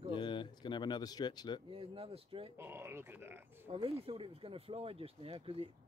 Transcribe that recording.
Yeah, it's going to have another stretch, look. Yeah, another stretch. Oh, look at that. I really thought it was going to fly just now because it.